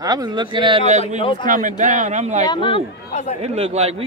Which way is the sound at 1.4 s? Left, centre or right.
Right.